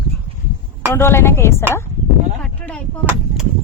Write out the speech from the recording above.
2 రోజులు అయినాక చేస్తారా? కట్టుడు అయిపోవాలి.